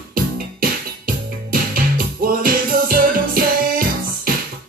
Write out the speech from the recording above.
What is the circumstance?